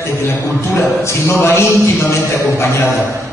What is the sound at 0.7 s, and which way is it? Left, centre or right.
A man's voice, left.